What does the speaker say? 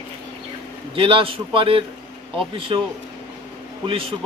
জেলা সুপারের অফিসেও পুলিশ সুপার।